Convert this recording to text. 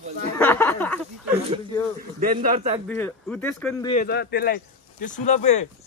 Danger चाक दुख्यो। ऊ त्यसको नि दुखेछ, त्यसलाई त्यो सुलभे।